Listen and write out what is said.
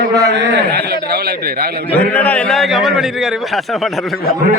என்னடா எல்லாரும் கமெண்ட் பண்ணிட்டு இருக்காரு. இப்ப அச.